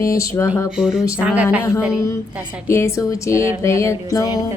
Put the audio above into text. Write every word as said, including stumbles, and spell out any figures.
श्वः सांगा काहीतरी पुरुषानहं त्यासाठी. ये सूची तर मी आता व्हिडिओचा एंड. प्रयत्नो.